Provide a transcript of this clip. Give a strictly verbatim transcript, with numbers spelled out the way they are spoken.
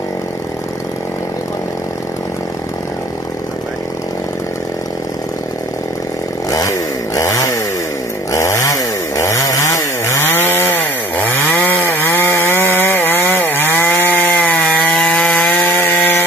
(no speech)